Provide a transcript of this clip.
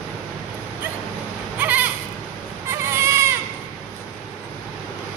(no speech)